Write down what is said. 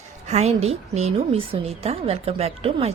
Hi అండి, నేను మీ Sunitha. Welcome back to my